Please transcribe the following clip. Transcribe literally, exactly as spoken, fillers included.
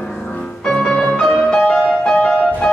(no speech)